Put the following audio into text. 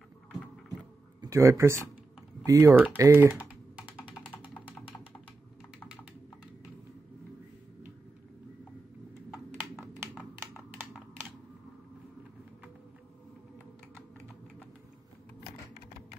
Do I press B or A?